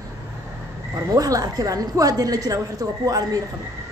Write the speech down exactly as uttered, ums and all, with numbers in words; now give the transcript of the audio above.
War ma wax la arkay baa kuwa haddeen la jiraan waxay waa kuwa aan miyir qabin.